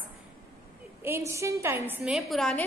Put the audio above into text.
Ancient times में, पुराने।